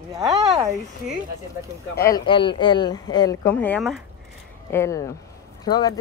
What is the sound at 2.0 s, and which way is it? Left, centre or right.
Speech, centre.